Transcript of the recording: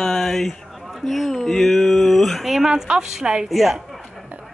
Hi. Joe. Joe. Ben je me aan het afsluiten? Ja.